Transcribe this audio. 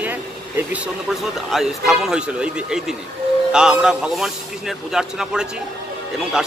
এই বিশ্ব হিন্দু পরিষদ স্থাপন হয়েছিল এই দিনে। তা আমরা ভগবান শ্রীকৃষ্ণের পূজা অর্চনা করেছি এবং তার।